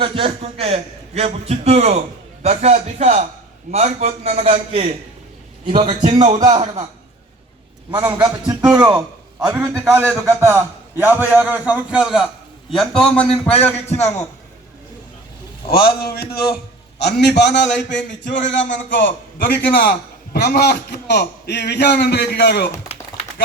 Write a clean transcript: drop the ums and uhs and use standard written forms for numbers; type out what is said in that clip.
చేసుకుంటే రేపు చిత్తూరు దశ దిశ మారిపోతుంది అనడానికి ఇది ఒక చిన్న ఉదాహరణ. మనం గత చిత్తూరు అభివృద్ధి కాలేదు. గత 50-60 సంవత్సరాలుగా ఎంతో మందిని ప్రయోగించినాము. వాళ్ళు వీళ్ళు అన్ని బాణాలు అయిపోయింది. చివరిగా మనకు దొరికిన బ్రహ్మాస్త్రం ఈ విజయానంద రెడ్డి గారు.